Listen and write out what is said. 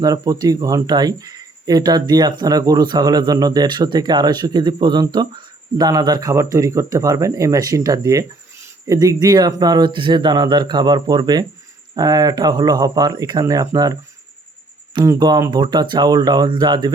আপনারা প্রতি ঘন্টায় এটা দিয়ে আপনারা গরু ছাগলের জন্য 150 থেকে 250 কেজি পর্যন্ত দানাদার খাবার তৈরি করতে পারবেন এই মেশিনটা দিয়ে। এদিক দিয়ে আপনার হচ্ছে দানাদার খাবার পড়বে। এটা হলো হপার। এখানে আপনার গম, ভুট্টা, চাউল, ডাউল যা দেবেন।